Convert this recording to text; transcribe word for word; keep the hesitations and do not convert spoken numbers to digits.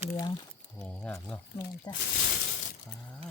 เหลือง นี่งามเนาะ แม่นจ้ะ ฟ้า